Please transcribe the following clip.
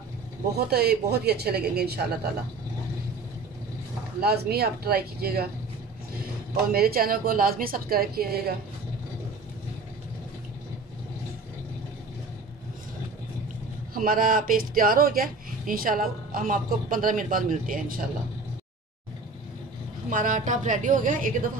बहुत बहुत ही अच्छे लगेंगे इंशाअल्लाह ताला। लाजमी आप ट्राई कीजिएगा और मेरे चैनल को लाजमी सब्सक्राइब कीजिएगा। हमारा पेस्ट तैयार हो गया, इंशाल्लाह हम आपको 15 मिनट बाद मिलते हैं इंशाल्लाह। हमारा आटा अब रेडी हो गया। एक दफ़ा।